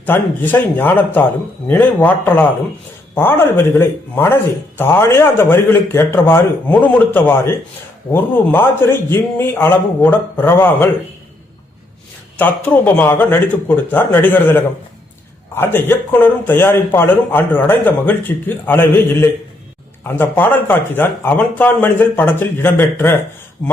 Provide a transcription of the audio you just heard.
தன் இசை ஞானத்தாலும் நினைவாற்றலாலும் பாடல் வரிகளை மனதில் தானே அந்த வரிகளுக்கு ஏற்றவாறு முணுமுணுத்தவாறு ஒரு மாதிரி இம்மி அளவு கூட பிறவாமல் தத்ரூபமாக நடித்துக் கொடுத்தார் நடிகர் திலகம். அந்த இயக்குனரும் தயாரிப்பாளரும் அன்று அடைந்த மகிழ்ச்சிக்கு அளவே இல்லை. அந்த பாடல் காட்சிதான் அவன்தான் மனிதன் படத்தில் இடம்பெற்ற.